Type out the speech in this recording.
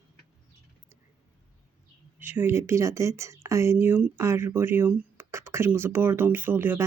Şöyle bir adet Aeonium arboreum kıpkırmızı bordomsu oluyor.